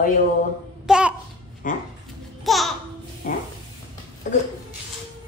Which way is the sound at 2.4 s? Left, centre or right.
Centre.